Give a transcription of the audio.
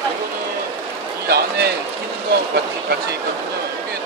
이거는 이 안에 끼는 거하고 같이 있거든요. 이게.